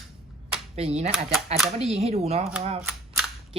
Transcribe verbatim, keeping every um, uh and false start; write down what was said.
เป็นอย่างนี้นะ อาจจะอาจจะไม่ได้ยิงให้ดูเนาะเพราะว่า